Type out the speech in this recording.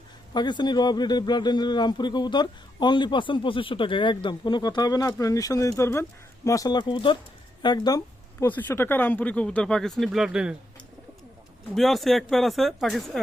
পাকিস্তানি র ব্রিডের ব্লাড লাইনের রামপুরি কবুতর অনলি পাচ্ছেন 2500 টাকায়, একদম কোনো কথা হবে না, আপনারা নিঃসন্দেহে নিতে পারবেন। মাশাআল্লাহ কবুতর একদম 2500 টাকা রামপুরি কবুতর পাকিস্তানি ব্লাড লাইনের। বিআরসি এক পেয়ার আছে।